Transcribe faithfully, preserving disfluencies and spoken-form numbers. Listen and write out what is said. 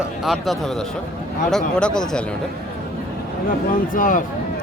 আট দাঁত হবে দর্শক। ওটা ওটা কত চাইলেন ওটা? পঞ্চাশ।